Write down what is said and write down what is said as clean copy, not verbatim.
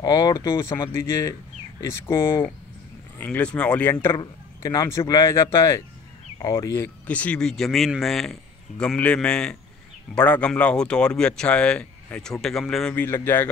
और तो समझ लीजिए इसको इंग्लिश में ओलियंडर के नाम से बुलाया जाता है। और ये किसी भी ज़मीन में, गमले में, बड़ा गमला हो तो और भी अच्छा है, छोटे गमले में भी लग जाएगा।